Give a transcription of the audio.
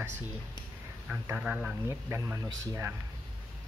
Antara langit dan manusia.